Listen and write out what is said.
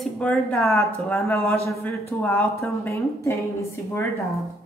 Esse bordado, lá na loja virtual também tem esse bordado.